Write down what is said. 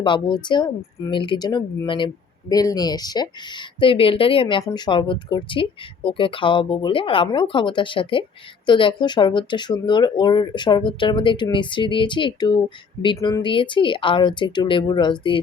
বাবু হচ্ছে মিল্কির জন্য মানে বেল নিয়ে এসছে। তো এই বেলটারই আমি এখন শরবত করছি, ওকে খাওয়াবো বলে, আর আমরাও খাবো তার সাথে। তো দেখো শরবতটা সুন্দর, ওর শরবতটার মধ্যে একটু মিশ্রি দিয়েছি, একটু বিট নুন দিয়েছি, আর হচ্ছে একটু লেবুর রস দিয়েছি।